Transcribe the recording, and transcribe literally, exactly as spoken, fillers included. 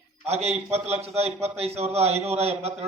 ಹಾಗೆ ಇಪ್ಪತ್ತು ಲಕ್ಷದ ಇಪ್ಪತ್ತೈದು ಸಾವಿರದ ಐನೂರ ಎಂಬತ್ತೆರಡು.